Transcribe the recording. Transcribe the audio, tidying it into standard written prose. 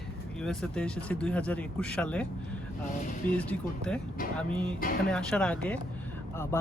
ইউএসএতে এসেছি 2021 সালে পিএইচডি করতে। আমি এখানে আসার আগে।